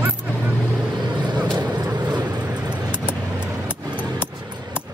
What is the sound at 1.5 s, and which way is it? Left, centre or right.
Vehicle, right.